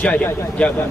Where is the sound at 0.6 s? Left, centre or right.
Left.